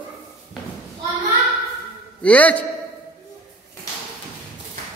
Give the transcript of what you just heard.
Yes.